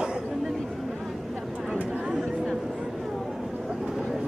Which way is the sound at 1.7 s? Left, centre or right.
Right.